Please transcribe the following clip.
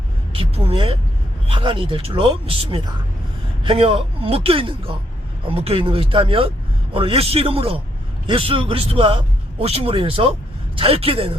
기쁨의 화관이 될 줄로 믿습니다. 행여 묶여있는 거 있다면 오늘 예수 이름으로 예수 그리스도가 오심으로 인해서 자유케 되는.